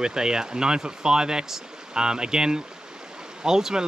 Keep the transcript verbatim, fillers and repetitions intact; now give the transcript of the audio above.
With a, a nine foot five X. Um, again, ultimately.